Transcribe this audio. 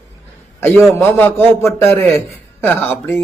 ஐயோ மாமா கோவப்பட்டாரு. அப்படி.